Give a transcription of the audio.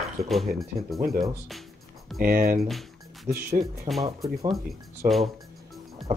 So go ahead and tint the windows, and this should come out pretty funky. So I